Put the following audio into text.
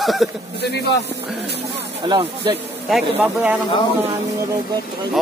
Ano, Jack? Teka, babayaran ko muna ang aming Robert.